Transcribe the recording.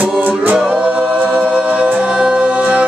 Roll.